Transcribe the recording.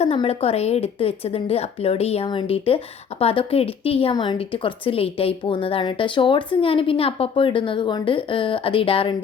നമ്മൾ കുറേ എടുത്ത് വെച്ചതുണ്ട് അപ്ലോഡ് ചെയ്യാൻ വേണ്ടിയിട്ട്. അപ്പോൾ അതൊക്കെ എഡിറ്റ് ചെയ്യാൻ വേണ്ടിയിട്ട് കുറച്ച് ലേറ്റായി പോകുന്നതാണ് കേട്ടോ. ഷോർട്സ് ഞാൻ പിന്നെ അപ്പപ്പോൾ ഇടുന്നത് കൊണ്ട് അത് ഇടാറുണ്ട്.